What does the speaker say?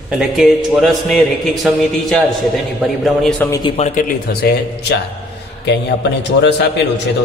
એટલે કે ચોરસને રેખિક સમિતિ 4 છે, તેની પરિભ્રમણીય સમિતિ પણ કેટલી થશે? 4. કે અહીંયા આપણને ચોરસ આપેલું છે તો